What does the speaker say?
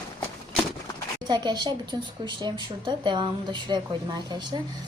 Evet arkadaşlar, bütün squishlerimi şurada. Devamını da şuraya koydum arkadaşlar.